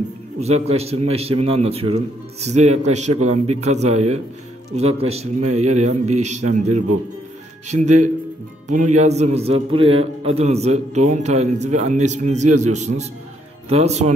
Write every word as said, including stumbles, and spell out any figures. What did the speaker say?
Uzaklaştırma işlemini anlatıyorum. Size yaklaşacak olan bir kazayı uzaklaştırmaya yarayan bir işlemdir bu. Şimdi bunu yazdığımızda buraya adınızı, doğum tarihinizi ve anne isminizi yazıyorsunuz. Daha sonra